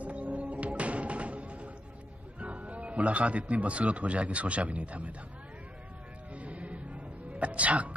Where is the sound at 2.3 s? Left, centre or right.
Right.